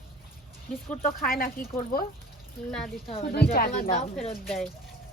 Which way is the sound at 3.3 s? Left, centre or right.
Left.